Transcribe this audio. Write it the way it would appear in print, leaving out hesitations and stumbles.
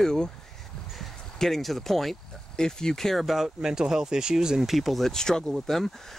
Getting to the point, if you care about mental health issues and people that struggle with them,